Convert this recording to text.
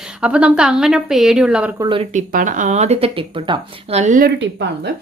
അപ്പോൾ നമുക്ക് അങ്ങനെ പേടിയുള്ളവർക്കുള്ളൊരു ടിപ്പാണ് ആദ്യത്തെ ടിപ്പ് കേട്ടോ. നല്ലൊരു ടിപ്പാണത്.